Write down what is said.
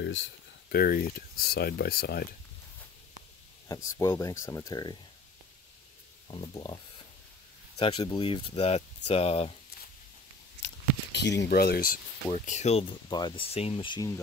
Buried side by side at Spoilbank Cemetery on the bluff. It's actually believed that the Keating brothers were killed by the same machine gun.